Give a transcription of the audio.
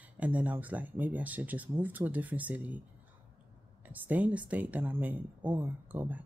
And then I was like, maybe I should just move to a different city and stay in the state that I'm in, or go back.